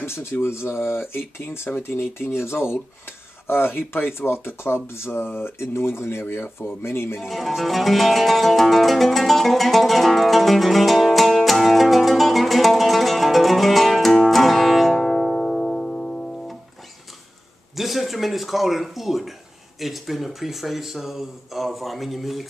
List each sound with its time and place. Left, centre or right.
0.0 s speech: left
7.2 s music: centre
17.7 s speech: centre